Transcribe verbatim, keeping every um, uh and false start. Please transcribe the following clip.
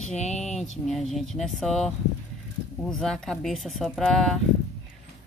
Gente, minha gente, não é só usar a cabeça só pra...